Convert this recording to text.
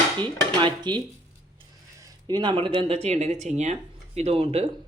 മാറ്റി. ഇനി നമ്മളിത് എന്താ ചെയ്യേണ്ടതെന്ന് വെച്ച് കഴിഞ്ഞാൽ ഇതുകൊണ്ട്.